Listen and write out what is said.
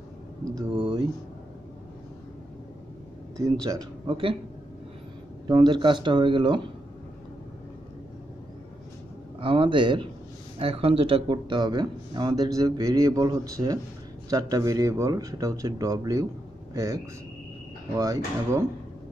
2 3 4। ওকে, তো আমাদের কাজটা হয়ে গেল। আমাদের এখন যেটা করতে হবে, আমাদের যে ভেরিয়েবল হচ্ছে চারটা ভেরিয়েবল, সেটা হচ্ছে W, x, Y এবং